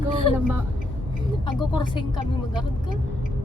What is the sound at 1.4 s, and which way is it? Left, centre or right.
Speech, centre.